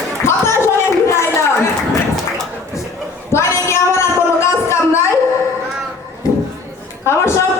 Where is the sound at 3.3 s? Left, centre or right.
Left.